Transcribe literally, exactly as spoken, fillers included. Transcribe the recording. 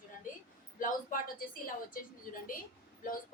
చూడండి. Blouse part వచ్చేసి ఇలా వచ్చేసింది చూడండి. బ్లౌజ్.